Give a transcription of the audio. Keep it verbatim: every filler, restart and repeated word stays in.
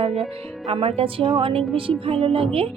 আমার কাছেও অনেক বেশি ভালো লাগে।